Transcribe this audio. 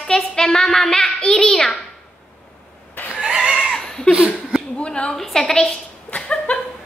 Pe mama mea, Irina. Bună! Să trăiești!